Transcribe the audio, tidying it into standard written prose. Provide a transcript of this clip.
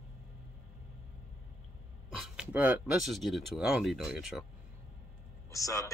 But let's just get into it. I don't need no intro. What's up,